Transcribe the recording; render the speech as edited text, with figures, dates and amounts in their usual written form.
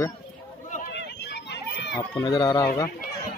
आपको नज़र आ रहा होगा।